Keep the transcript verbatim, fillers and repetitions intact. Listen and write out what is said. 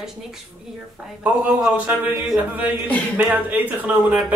Er is niks hier vrij. Ho, ho, ho, zijn we, hebben wij jullie mee uit eten genomen naar het